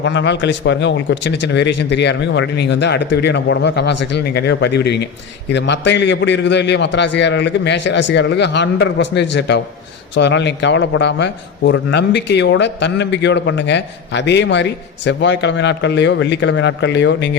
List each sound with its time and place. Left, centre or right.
0.0 s a man's voice: left